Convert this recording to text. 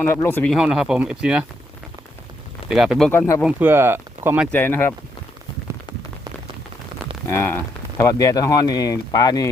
นะครับลงสวิงเฮานะครับผม FC นะ แต่ก็ไปเบิ่งก่อนครับผมเพื่อความมั่นใจนะครับ ถ้าว่าแดดร้อนนี่ปลานี่